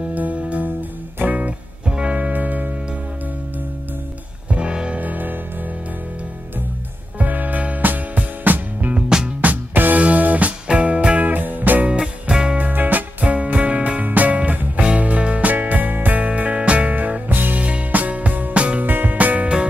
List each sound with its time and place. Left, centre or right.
0.1 s music: right
1.9 s music: right
2.1 s music: right
4.5 s music: right
4.9 s music: right
7.2 s music: right
11.2 s music: right
12.0 s music: centre
12.5 s music: right
15.5 s music: right
16.2 s music: right
16.9 s music: right
17.6 s music: right
18.9 s music: right